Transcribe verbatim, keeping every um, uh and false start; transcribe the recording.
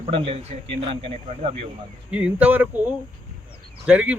చెప్పడం లేదు కేంద్రానికి అనేటువంటిది అభియోగం. ఇది ఇంతవరకు జరిగి.